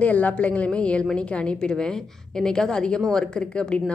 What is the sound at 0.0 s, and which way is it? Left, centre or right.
A woman's voice, left.